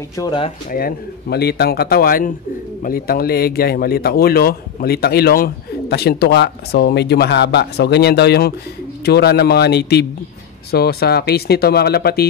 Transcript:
Itsura, ayan, malitang katawan, malitang leeg, yan, malitang ulo, malitang ilong, tas yung tuka, so medyo mahaba. So ganyan daw yung itsura ng mga native. So sa case nito mga kalapatid,